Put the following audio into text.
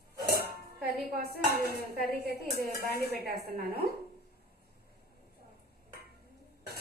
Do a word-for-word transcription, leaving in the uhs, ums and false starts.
Curry కోసం కర్రీకి అయితే ఇది బాండి పెట్టేస్తున్నాను.